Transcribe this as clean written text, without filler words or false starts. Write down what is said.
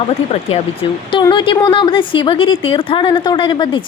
അവധി പ്രഖ്യാപിച്ചു. 93ാമത് ശിവഗിരി തീർത്ഥാടനത്തോടനുബന്ധിച്ച്.